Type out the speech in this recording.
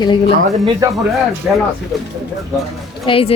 আমাদের মির্জাপুরের বেলা ছিল। এই যে।